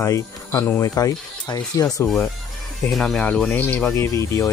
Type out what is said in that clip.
91 680. එහෙනම් යාළුවනේ මේ වගේ වීඩියෝ.